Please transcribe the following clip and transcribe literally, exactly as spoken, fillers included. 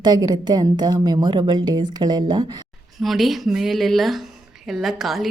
ಆಗಿರುತ್ತೆ ಅಂತಹ ಮೆಮೊರಬಲ್ ಡೇಸ್ಗಳೆಲ್ಲ. ನೋಡಿ, ಮೇಲೆಲ್ಲ ಎಲ್ಲ ಖಾಲಿ.